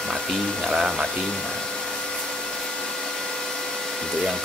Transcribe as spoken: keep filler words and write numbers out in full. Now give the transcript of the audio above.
Mati, nyala, mati. Nah, untuk yang